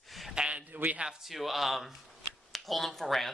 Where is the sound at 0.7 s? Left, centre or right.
Right.